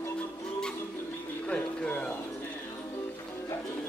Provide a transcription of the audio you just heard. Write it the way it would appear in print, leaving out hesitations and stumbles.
Good girl.